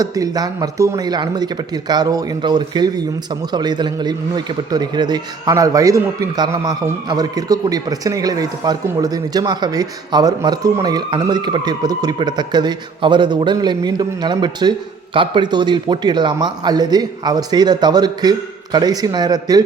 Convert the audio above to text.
தான் மருத்துவமனையில் அனுமதிக்கப்பட்டிருக்காரோ என்ற ஒரு கேள்வியும் சமூக வலைதளங்களில் முன்வைக்கப்பட்டு வருகிறது. ஆனால் வயது மூப்பின் காரணமாகவும் அவருக்கு இருக்கக்கூடிய பிரச்சனைகளை வைத்து பார்க்கும் பொழுது நிஜமாகவே அவர் மருத்துவமனையில் அனுமதிக்கப்பட்டிருப்பது குறிப்பிடத்தக்கது. அவரது உடல்நிலை மீண்டும் நலம் பெற்று காட்பாடி தொகுதியில் போட்டியிடலாமா அல்லது அவர் செய்த தவறுக்கு கடைசி நேரத்தில்.